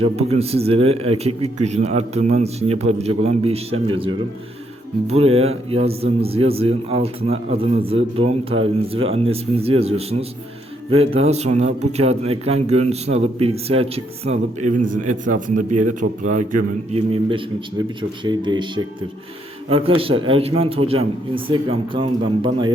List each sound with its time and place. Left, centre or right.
0.0 s a man's voice: right